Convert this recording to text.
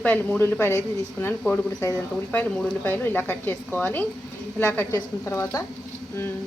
ఉల్లిపాయలు 3 ఉల్లిపాయలు అయితే తీసుకున్నాను. కోడిగుడ్డు సైజ్ అంత ఉల్లిపాయలు 3 ఉల్లిపాయలు ఇలా కట్ చేసుకోవాలి. ఇలా కట్ చేసుకున్న తర్వాత.